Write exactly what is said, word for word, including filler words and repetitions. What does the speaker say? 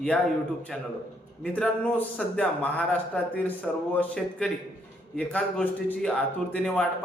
या यूट्यूब चॅनलवर. मित्रांनो, सध्या महाराष्ट्रातील सर्व शेतकरी एकाच गोष्टीची आतुरतेने वाट.